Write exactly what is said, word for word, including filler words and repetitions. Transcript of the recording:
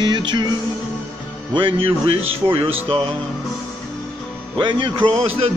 You through when you reach for your star. When you cross the